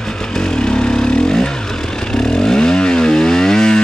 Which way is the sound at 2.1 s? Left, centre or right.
Centre.